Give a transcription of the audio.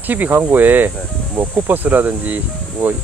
TV 광고에 뭐 쿠퍼스라든지 뭐.